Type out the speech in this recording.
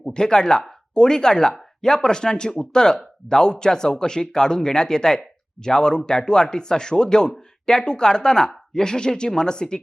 कुठे काढला, कोणी काढला या प्रश्नांची उत्तरं दाऊदच्या चौकशीत काढून घेण्यात येत आहेत, ज्यावरून टॅटू आर्टिस्टचा शोध घेऊन टॅटू काढताना यशशीरची मनस्थिती.